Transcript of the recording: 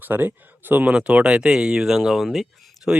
ఒకసారి. సో మన తోట అయితే ఈ విధంగా ఉంది. సో.